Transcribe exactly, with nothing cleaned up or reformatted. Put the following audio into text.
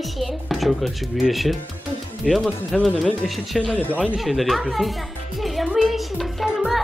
Yeşil. Çok açık bir yeşil. İyi ama siz hemen hemen eşit şeyler yapıyorsunuz. Aynı şeyleri yapıyorsunuz. Arkadaşlar, bir şey diyeceğim. Bu yeşil mi sarı mı?